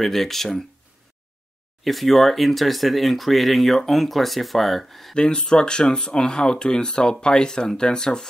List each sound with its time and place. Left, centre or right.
0.0 s speech: centre
1.9 s speech: centre
5.1 s speech: left